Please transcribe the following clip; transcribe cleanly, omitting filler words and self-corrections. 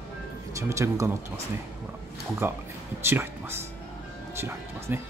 めちゃめちゃ具が乗ってますね。ほら、具がみっちり入ってます。みっちり入ってますね。